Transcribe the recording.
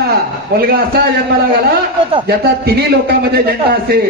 मुलगा असा जन्माला घाला ज्याचा तिन्ही लोकांमध्ये झेंडा असेल.